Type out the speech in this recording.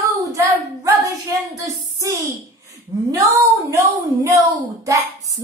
The rubbish in the sea. No, no, no, that's